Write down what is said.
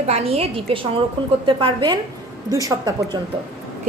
বানিয়ে ডিপে সংরক্ষণ করতে পারবেন 2 সপ্তাহ পর্যন্ত।